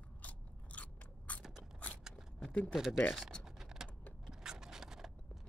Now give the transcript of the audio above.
I think they're the best.